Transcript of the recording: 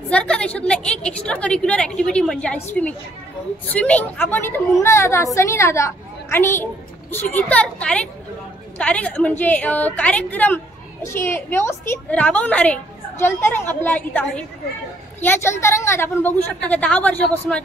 जर का देशातलं एक extra curricular activity म्हणजे आहे स्विमिंग. स्विमिंग आपण इथं मुन्ना दादा, सनी दादा आणि इतर कार्य कार्य म्हणजे कार्यक्रम असे व्यवस्थित राबवणारे जलतरंग आपला इथं आहे. या जलतरंगात आपण बघू शकता की 10 वर्षापासून.